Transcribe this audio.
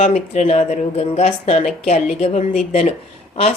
ವಿಶ್ವಾಮಿತ್ರನಾದರೂ ಗಂಗಾ ಸ್ನಾನಕ್ಕೆ ಅಲ್ಲಿಗೆ ಬಂದಿದ್ದನು. ಆ.